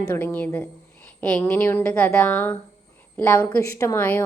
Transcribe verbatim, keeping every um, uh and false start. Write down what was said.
തുടങ്ങിയത്. എങ്ങനെയുണ്ട് കഥ? എല്ലാവർക്കും ഇഷ്ടമായോ?